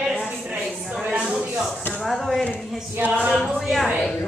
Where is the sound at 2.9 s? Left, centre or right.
Right.